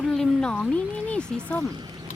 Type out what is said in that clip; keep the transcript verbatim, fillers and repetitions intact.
ริมหนองนี่นี่นี่สีส้ม